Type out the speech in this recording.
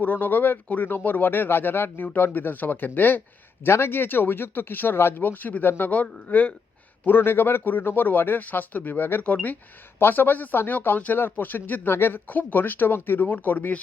পুর নিগমের 20 নম্বর ওয়ার্ডের রাজারহাট নিউটাউন বিধানসভা কেন্দ্রে। জানা গিয়েছে, অভিযুক্ত কিশোর রাজবংশী বিধাননগরের পুর নিগমের 20 নম্বর ওয়ার্ডের স্বাস্থ্য বিভাগের কর্মী। পাশাপাশি স্থানীয় কাউন্সিলর প্রসেনজিৎ নাগের খুব ঘনিষ্ঠ এবং তৃণমূল কর্মী।